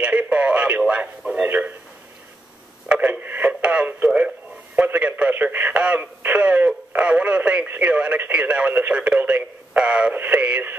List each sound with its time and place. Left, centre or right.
0.0 s radio: centre
1.3 s a man's voice: right
2.9 s radio: right
3.4 s radio: centre
4.7 s a man's voice: right
7.6 s a man's voice: right
7.9 s a man's voice: centre